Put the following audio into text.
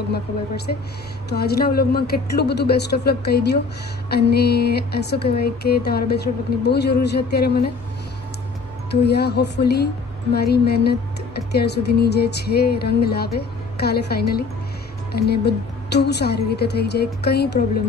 વ્લોગમાં ખબર પડશે. તો આજના વ્લોગમાં કેટલું બધું best of luck કહી દો અને શું કહેવાય કે તમારા બેસ્ટ ઓફ લકની બહુ જરૂર છે અત્યારે મને. તો યા, હોપફુલી મારી મહેનત અત્યાર સુધીની જે છે રંગ લાવે કાલે ફાઇનલી અને બધું સારી રીતે થઈ જાય, કંઈ પ્રોબ્લેમ.